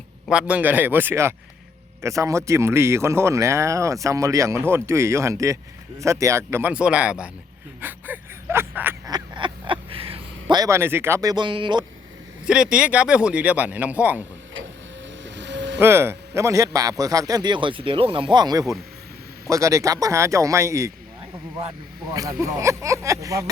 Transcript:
วัดเบิ่งก็ได้บ่เชื่อ ก็ซ้ำเขาจิ้มหลี control แล้วซ้ำมาเลี้ยง control จุ้ยอยู่หั่นติสแตกน้ำมันโซล่าบาดนี้ ไปบาดนี้สิกลับไปเบิ่งรถ สิได้ตีกลับไปพุ่นอีกเด้อบาดนี้น้ำพองพุ่น เออแล้วมันเฮ็ดบาปข่อยคักแทนที่ข่อยสิได้ลงน้ำพองไว้พุ่น ข่อยก็ได้กลับมาหาเจ้าใหม่อีก บ้านบ่นั่นรอว่า